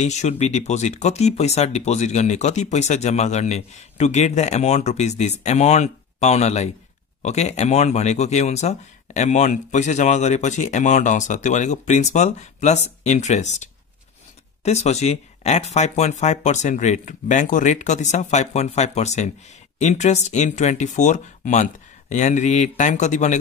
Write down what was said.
Should be deposit, कति पैसा deposit गर्ने, कति पैसा जम्मा गर्ने, to get the amount rupees this, amount पाउनलाई। Okay, amount भनेको के हुन्छ? एमाउन्ट, पैसा जम्मा गरेपछि एमाउन्ट आउँछ, त्यो भनेको principal plus interest. त्यसपछि at 5.5% rate, ब्याङ्कको रेट कति छ? 5.5% interest in 24 month। यहाँनिर टाइम कति भनेको?